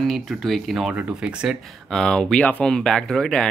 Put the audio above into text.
Need to tweak in order to fix it. We are from Backdroid,